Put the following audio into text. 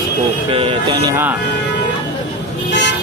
Oke, itu ini ha.